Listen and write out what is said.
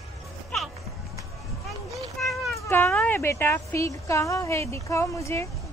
कहाँ है बेटा फिग, कहाँ है, दिखाओ मुझे।